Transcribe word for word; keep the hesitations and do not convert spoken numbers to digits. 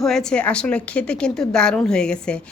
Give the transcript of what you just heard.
হয়েছে, আসলে খেতে কিন্তু দারুণ হয়ে গেছে।